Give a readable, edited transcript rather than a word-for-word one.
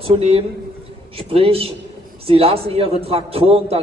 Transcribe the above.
Zu nehmen. Sprich, sie lassen ihre Traktoren da.